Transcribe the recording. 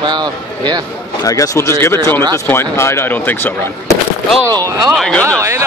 Well, yeah. I guess we'll just give it to him at this point. I don't think so, Ron. Oh, My goodness. Wow. And